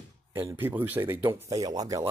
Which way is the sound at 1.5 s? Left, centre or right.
Right.